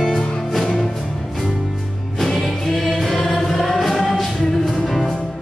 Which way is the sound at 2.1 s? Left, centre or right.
Centre.